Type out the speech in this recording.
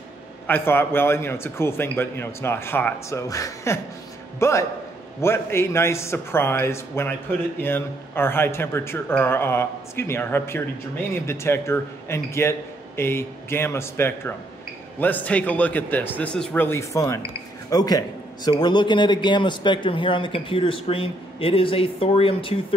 I thought, well, you know, it's a cool thing, but, you know, it's not hot, so. But what a nice surprise when I put it in our high temperature, or our, excuse me, our high purity germanium detector and get a gamma spectrum. Let's take a look at this. This is really fun. Okay, so we're looking at a gamma spectrum here on the computer screen. It is a thorium-230.